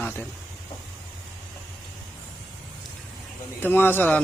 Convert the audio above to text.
Natin. Ito mga sir,